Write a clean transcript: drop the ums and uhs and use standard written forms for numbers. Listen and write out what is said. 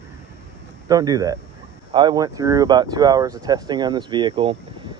Don't do that. I went through about 2 hours of testing on this vehicle.